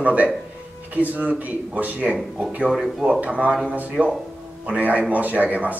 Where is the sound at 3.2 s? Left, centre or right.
Right.